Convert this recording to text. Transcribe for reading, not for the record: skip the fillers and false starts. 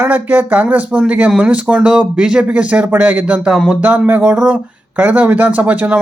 ಕಾರಣಕ್ಕೆ ಕಾಂಗ್ರೆಸ್ನೊಂದಿಗೆ ಮುನಿಸಿಕೊಂಡು ಬಿಜೆಪಿಗೆ ಸೇರ್ಪಡೆಯಾಗಿದ್ದಂತಹ ಮುದ್ದಹನುಮೇಗೌಡರು ಕಳೆದ ವಿಧಾನಸಭಾ ಚುನಾವಣೆ.